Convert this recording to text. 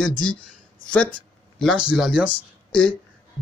Dit, faites l'arche de l'alliance et